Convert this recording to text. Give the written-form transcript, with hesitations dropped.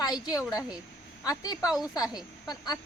पाहिजे एवढा आहे. अति पाऊस आहे पण.